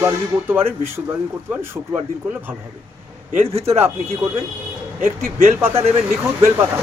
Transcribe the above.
দিন করতে পারেন, বৃহস্পতিবার দিন করতে পারেন, শুক্রবার দিন করলে ভালো হবে। এর ভিতরে আপনি কি করবেন, একটি বেলপাতা নেবেন, নিখুঁত বেলপাতা।